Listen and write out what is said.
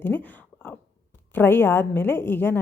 Fry ಆದಮೇಲೆ ಈಗ.